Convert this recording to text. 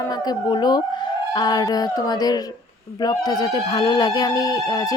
আমাকে বলো, আর তোমাদের ব্লগটা যাতে ভালো লাগে। আমি।